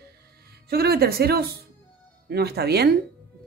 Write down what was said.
Yo creo que terceros no está bien.